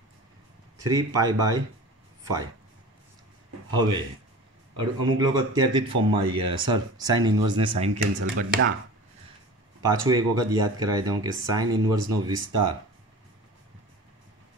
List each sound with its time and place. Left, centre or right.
0.8 s speech: centre
3.7 s speech: centre
8.2 s speech: right
9.8 s speech: centre